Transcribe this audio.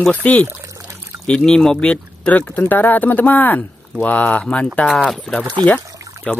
Bersih. Ini mobil truk tentara teman-teman. Wah, mantap. Sudah bersih ya. Coba.